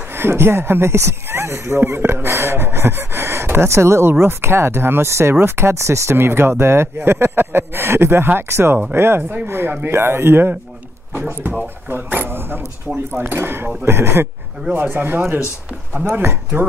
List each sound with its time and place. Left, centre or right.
0.1 s speech: right
6.1 s speech: right
14.7 s speech: right